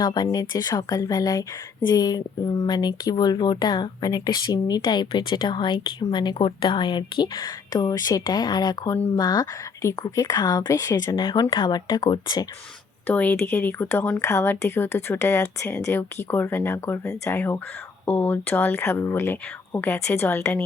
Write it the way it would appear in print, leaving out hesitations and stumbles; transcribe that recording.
নবান্নের যে সকালবেলায় যে মানে কি বলবো ওটা, মানে একটা সিন্নি টাইপের যেটা হয় কি মানে করতে হয় আর কি, তো সেটাই। আর এখন মা রিকুকে খাওয়াবে, সেজন্য এখন খাবারটা করছে। তো এইদিকে রিকু তখন খাবার দেখেও তো ছুটে যাচ্ছে যে ও কী করবে না করবে। যাই হোক, ও জল খাবে বলে ও গেছে জলটা নিয়ে।